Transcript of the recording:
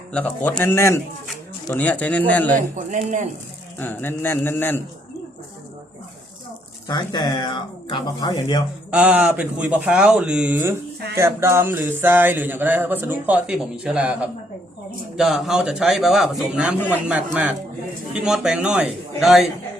แล้วก็กดแน่นๆ ตัวนี้ใช้แน่นๆเลย กดแน่น แน่นๆแน่น ใช้แต่กาบมะพร้าวอย่างเดียว ๆเป็นขุยมะพร้าวหรือแกบดำหรือทรายหรืออย่างก็ได้วัสดุเพาะที่ผมมีเชื้อราครับ เราจะใช้แบบว่าผสมน้ำให้มันหมาดๆที่มอดแปลงน้อยได้